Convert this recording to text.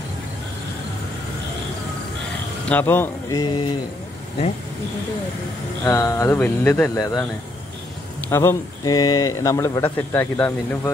അപ്പോൾ ഈ അത് വലുതല്ലേ, അതാണ്. അപ്പം നമ്മളിവിടെ സെറ്റാക്കി ഇതാ മിന്നു.